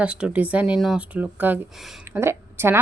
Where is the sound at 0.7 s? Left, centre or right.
Centre.